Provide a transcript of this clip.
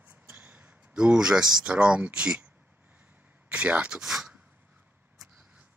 Duże strąki kwiatów.